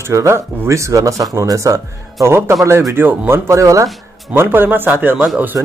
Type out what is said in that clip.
गरेर विश गर्न सक्नुहुनेछ। र होप तपाईलाई यो भिडियो मन पर्यो होला। मन परेमा साथीहरुमा अवश्य।